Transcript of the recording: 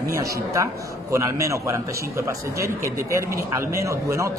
Mia città con almeno 45 passeggeri che determini almeno 2 notti.